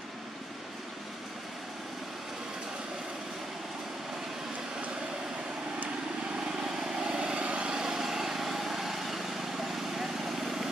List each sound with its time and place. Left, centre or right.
6.3 s vehicle: centre
7.7 s vehicle: centre